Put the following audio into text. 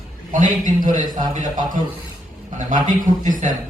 অনেক দিন ধরে সাহাবীরা পাথর মানে মাটি খুঁড়তেছেন।